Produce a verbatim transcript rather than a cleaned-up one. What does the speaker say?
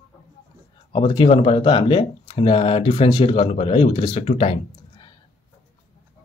अब त के गर्नु पऱ्यो त? हामीले डिफ्रेन्सिएट गर्नु पऱ्यो है with respect to time.